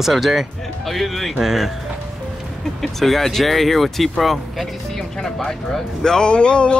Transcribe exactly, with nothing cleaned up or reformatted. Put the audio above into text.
What's up, Jerry? How you doing? Yeah. So we got Jerry here with T-Pro. Can't you see I'm trying to buy drugs? No, whoa, whoa.